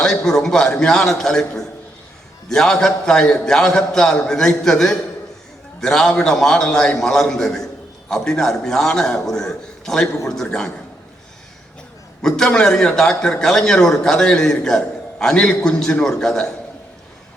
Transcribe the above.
தலைப்பு ரொம்ப அருமையான தலைப்பு. தியாகத்தால் விதைத்தது திராவிட மாடலாய் மலர்ந்தது அப்படின்னு அருமையான ஒரு தலைப்பு கொடுத்துருக்காங்க. முத்தமிழறிஞர் டாக்டர் கலைஞர் ஒரு கதை எழுதியிருக்கார், அனில் குஞ்சுன்னு ஒரு கதை.